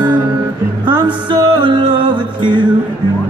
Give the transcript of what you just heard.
I'm so in love with you.